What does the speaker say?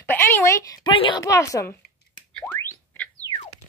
But anyway, bring Yellow Blossom.